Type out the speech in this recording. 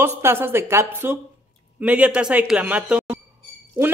2 tazas de catsup, media taza de clamato, una